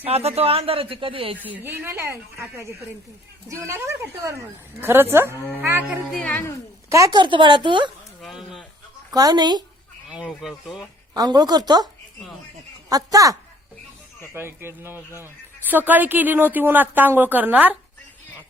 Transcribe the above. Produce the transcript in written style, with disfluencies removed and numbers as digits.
आता तो अंधाराची कधी यायची? येईन मला 8 वाजेपर्यंत. जीव नका बरं का तोवर मग. खरंच? हा, खरंच देईन आणून. काय करतो बाळा तू? काय नाही. आंघोळ करतो. आंघोळ करतो आत्ता? सकाळी केली नव्हतं. सकाळी केली नव्हती म्हणून आत्ता आंघोळ करणार?